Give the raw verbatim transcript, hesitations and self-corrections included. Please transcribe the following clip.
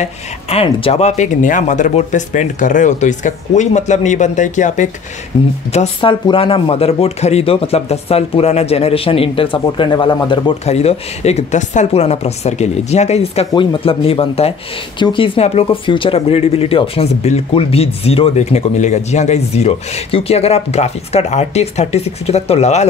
And जब आप एक नया मदरबोर्ड पे स्पेंड कर रहे हो तो इसका कोई मतलब नहीं बनता है कि आप एक दस साल पुराना मदरबोर्ड खरीदो, मतलब दस साल पुराना generation Intel support करने वाला मदरबोर्ड खरीदो एक दस साल पुराना प्रोसेसर के लिए। जी हाँ गाइस, इसका कोई मतलब नहीं बनता है, क्योंकि इसमें आप लोगों को future upgradability options बिल्कुल भी जीरो देखने को मिलेगा। जी हाँ गाइस, जीरो, क्योंकि अगर आप graphics card R T X thirty sixty तक तो लगा लो।